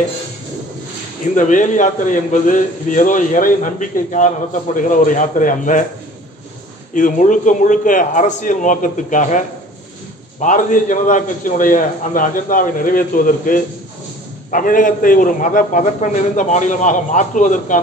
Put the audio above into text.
இந்த வேல் யாத்திரை என்பது இது ஏதோ இறை நம்பிக்கைக்காக நடத்தப்படுகிற ஒரு யாத்திரை அல்ல. இது முழுக்க முழுக்க அரசியல் நோக்கத்துக்காக பாரதிய ஜனதா கட்சியினுடைய அந்த அஜெண்டாவை நிறைவேற்றுவதற்கு, தமிழகத்தை ஒரு மத பதற்றம் நிறைந்த மாநிலமாக மாற்றுவதற்கான.